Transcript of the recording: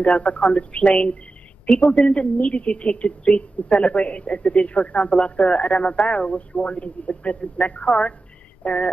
Alpha Conde's plane, people didn't immediately take to the streets to celebrate as they did, for example, after Adama Barrow was sworn in the president in a car.